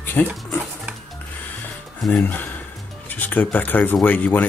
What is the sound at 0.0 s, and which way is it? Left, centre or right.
Dog, left.